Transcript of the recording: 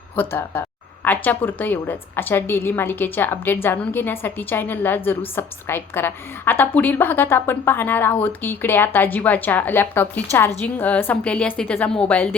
होता. आजच्या पुरतं एवढंच. अशा डेली मालिकेच्या अपडेट जाणून घेण्यासाठी चॅनलला जरूर सबस्क्राईब करा. आता पुढील भागात आपण पाहणार आहोत की इकडे आता जीवाच्या लॅपटॉपची चार्जिंग संपलेली असते, त्याचा मोबाईल.